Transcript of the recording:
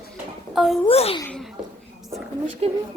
Allah. Sıkılmış gibi.